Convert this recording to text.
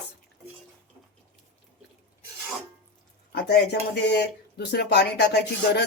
आता याच्यामध्ये दुसरं पाणी टाकायची गरज.